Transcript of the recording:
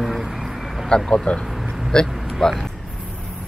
Pekan Kota. Okay, bye.